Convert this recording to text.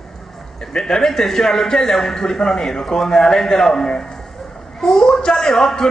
Veramente il fiore all'occhiello è un tulipano nero con Alain Delon. Già le 8.